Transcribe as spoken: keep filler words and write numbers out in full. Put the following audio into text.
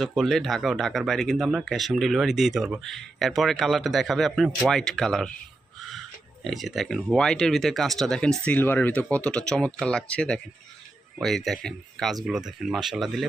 করলে ঢাকা ও ঢাকার বাইরে কিন্তু আমরা cash on delivery দিয়ে দিতে পারবো। এরপরে কালারটা দেখাবে আপনি হোয়াইট কালার। এই যে দেখেন, হোয়াইটের ভিতরে কাজটা দেখেন, সিলভারের ভিতরে কতটা চমৎকার লাগছে দেখেন। ওই দেখেন কাজগুলো দেখেন, মাশাআল্লাহ দিলে।